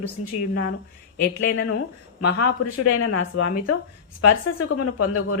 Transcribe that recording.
కృషించియున్నాను. ఎట్లైనను మహాపురుషుడైన నా స్వామితో స్పర్శ సుఖమును పొందగోరు.